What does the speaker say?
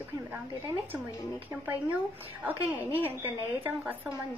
ជួបគ្នាម្ដងទៀតហើយណាជាមួយនឹងនាងខ្ញុំបៃញូ។ OK ថ្ងៃនេះរៀងតនេចឹងក៏សូម។